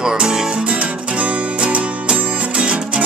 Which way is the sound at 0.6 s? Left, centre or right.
Right.